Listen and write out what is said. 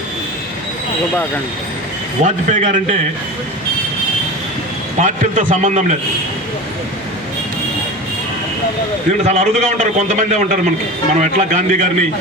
Vajpayee guarantee పార్టీలతో సంబంధం లేదు. ఎందుకంటే చాలా అరుదుగా ఉంటారు, కొంతమందే ఉంటారు మనకి. మనం ఎట్లా గాంధీ గారిని